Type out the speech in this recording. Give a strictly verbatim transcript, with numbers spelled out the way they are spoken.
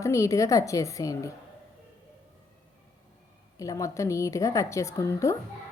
నీట్గా కట్ చేసేయండి. ఇలా మొత్తం నీట్గా కట్ చేసుకుంటూ.